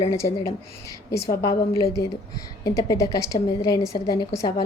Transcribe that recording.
చెందడం మీ స్వభావంలో లేదు. ఎంత పెద్ద కష్టం ఎదురైనా సరే దాన్ని ఒక సవాల్.